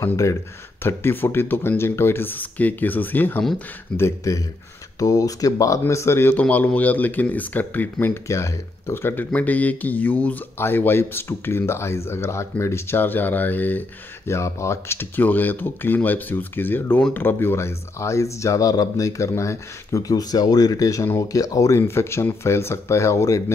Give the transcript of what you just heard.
100, 30-40 तो कंजंक्टिवाइटिस के केसेस ही हम देखते हैं। तो उसके बाद में सर ये तो मालूम हो गया, लेकिन इसका ट्रीटमेंट क्या है? तो उसका ट्रीटमेंट ये है कि use eye wipes to clean the eyes। अगर आँख में डिस्चार्ज आ रहा है या आप आँख स्टिकी हो गए तो clean wipes use कीजिए। Don't rub your eyes, eyes ज़्यादा रब नहीं करना है क्योंकि उससे और इरिटेशन होके और इन्फेक्शन फैल सकता है और।